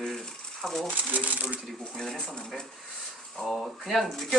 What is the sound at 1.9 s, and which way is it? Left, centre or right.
Speech, centre.